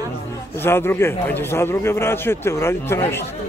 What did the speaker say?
Zadruge, ajde zadruge vraćajte, uradite nešto.